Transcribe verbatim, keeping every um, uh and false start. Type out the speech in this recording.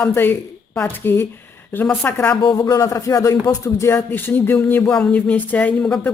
Tej paczki, że masakra, bo w ogóle ona trafiła do InPostu, gdzie ja jeszcze nigdy nie byłam u mnie w mieście i nie mogłam tego.